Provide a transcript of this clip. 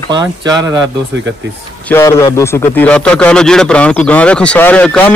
5 4231। 4231 राब्ता कर लो जेड़े भरा कोई गां। वेखो सारे काम।